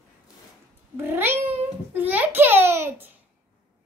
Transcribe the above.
Bring, look it.